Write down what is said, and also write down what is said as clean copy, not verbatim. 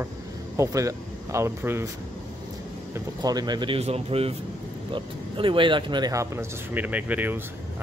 Hopefully I'll improve, the quality of my videos will improve, but the only way that can really happen is just for me to make videos.